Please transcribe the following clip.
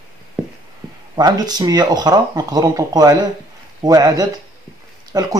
وعنده تسمية أخرى نقدروا نطلقوا عليه هو عدد الكتل.